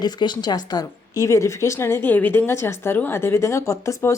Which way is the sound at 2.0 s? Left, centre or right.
Left.